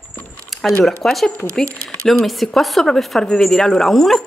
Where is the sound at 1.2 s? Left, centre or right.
Centre.